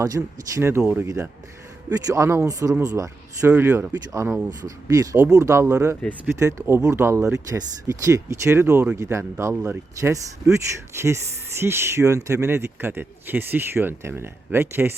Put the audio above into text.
Ağacın içine doğru giden. 3 ana unsurumuz var. Söylüyorum. 3 ana unsur. 1. Obur dalları tespit et, obur dalları kes. 2. İçeri doğru giden dalları kes. 3. Kesiş yöntemine dikkat et. Kesiş yöntemine ve kes.